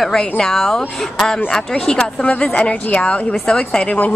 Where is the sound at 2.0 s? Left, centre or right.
Left.